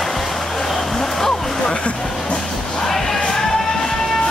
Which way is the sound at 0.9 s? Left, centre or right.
Centre.